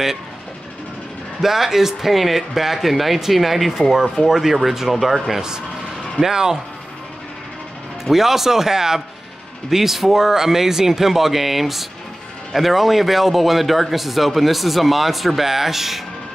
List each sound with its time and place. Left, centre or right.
1.4 s speech: centre
6.2 s speech: centre
8.0 s speech: centre